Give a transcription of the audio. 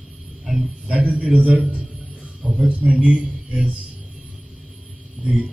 And that is the result of which my need is the